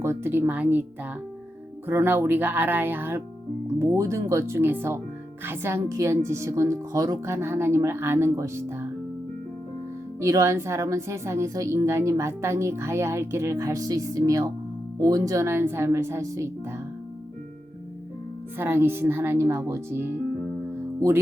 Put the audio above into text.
것들이 많이 있다. 그러나 우리가 알아야 할 모든 것 중에서 가장 귀한 지식은 거룩한 하나님을 아는 것이다. 이러한 사람은 세상에서 인간이 마땅히 가야 할 길을 갈 수 있으며 온전한 삶을 살 수 있다. 사랑이신 하나님 아버지, 우리